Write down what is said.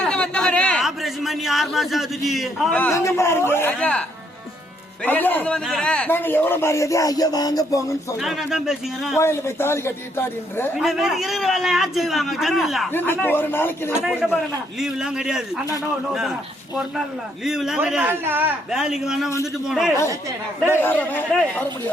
வந்தவரே. ஆபரேஷன் பண்ணி 6 மாசம் ஆகுதுடி. எங்க பாருங்க. ராஜா, பெரிய இடத்துல இருந்து வந்துக்கிற. நாங்க எவ்வளவு மரியாதையா ஐயா வாங்க போங்கன்னு சொல்றோம். நான் தான் பேசிக்கிறேன். கோயில போய் தாலி கட்டிட்டு அப்படின்ற. பின்ன இருக்கிற வேலை யார் செய்வாங்க தமிழ்ல? இன்னைக்கு ஒரு நாளைக்கு அண்ணா, இங்க பாருண்ணா. லீவ் எல்லாம் கிடையாது. அண்ணா, நோ நோ, ஒரு நாள். லீவ் எல்லாம் கிடையாது. வேலைக்கு வேணா வந்துட்டு போனோம். டேய், டேய், டேய். வர முடியாது.